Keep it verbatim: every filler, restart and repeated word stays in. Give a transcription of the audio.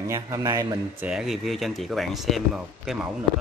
Nha. Hôm nay mình sẽ review cho anh chị các bạn xem một cái mẫu nữa.